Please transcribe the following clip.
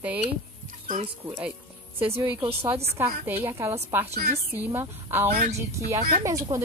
Foi escuro. Aí. Vocês viram aí que eu só descartei aquelas partes de cima, aonde que até mesmo quando